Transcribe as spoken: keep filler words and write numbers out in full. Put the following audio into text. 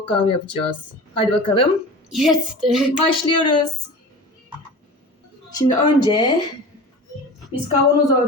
Kahve yapacağız. Hadi bakalım. Yes. Başlıyoruz. Şimdi önce biz kavanoz.